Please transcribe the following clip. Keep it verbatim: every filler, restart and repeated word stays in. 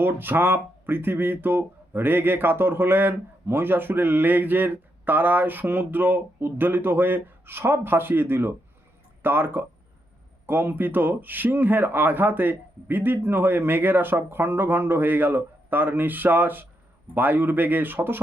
ঝাঁপ পৃথিবী তো রেগে কাতর হলেন। মহিষাসুরের লেজের তারায় সমুদ্র উদ্বেলিত হয়ে সব ভাসিয়ে দিল। তার কম্পিত সিংহের আঘাতে বিদীর্ণ হয়ে মেঘেরা সব খণ্ড খণ্ড হয়ে গেল। তার নিঃশ্বাস বায়ুর বেগে শত।